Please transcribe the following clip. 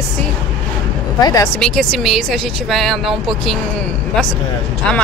Se vai dar. Se bem que esse mês a gente vai andar um pouquinho a